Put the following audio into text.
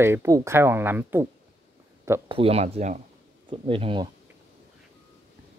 北部开往南部的普悠玛这样，准备通过。